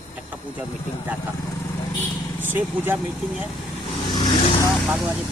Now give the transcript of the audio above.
একটা পূজা মিটিং ডাকা হয়। সেই পূজা মিটিংয়ে বিভিন্ন বারোয়ারি।